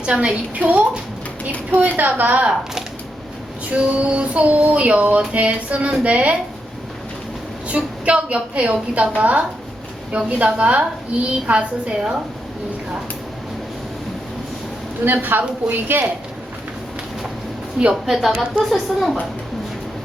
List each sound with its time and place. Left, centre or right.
0.0 s a woman's voice: right
3.7 s a woman's voice: right
7.7 s a woman's voice: right
15.0 s a woman's voice: right
18.0 s speech: centre